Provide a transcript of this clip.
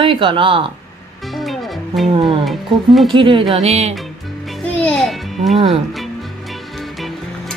いかな。うん。ここも綺麗だね。綺麗。うん。